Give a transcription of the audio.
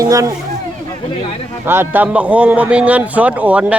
เงิน ตำบักฮงบ่มีเงินสดโอนได้